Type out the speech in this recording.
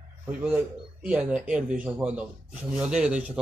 Hogy ilyen érzések vannak, és ami az érzések.